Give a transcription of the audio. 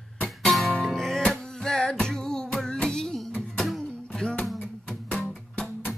And if that you believe don't come.